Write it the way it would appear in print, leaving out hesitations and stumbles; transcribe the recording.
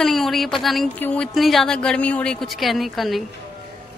नहीं हो रही है, पता नहीं क्यों इतनी ज़्यादा गर्मी हो रही है, कुछ कहने का नहीं।